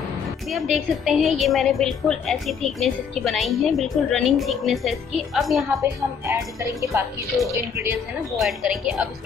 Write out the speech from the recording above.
अभी आप देख सकते हैं ये मैंने बिल्कुल ऐसी थिकनेस इसकी बनाई है, बिल्कुल रनिंग थिकनेस है इसकी। अब यहाँ पे हम ऐड करेंगे बाकी जो इंग्रेडिएंट्स है ना वो ऐड करेंगे। अब।